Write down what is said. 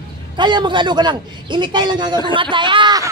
Kaya magano ka lang, ilikay lang ang akong atay. Ah!